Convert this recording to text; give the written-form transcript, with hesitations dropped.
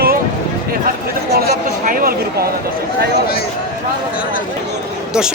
এই হাটগুলোতে পর্যাপ্ত শাহিওয়াল গরু পাওয়া যায় দর্শক, শাহিওয়াল। দর্শক।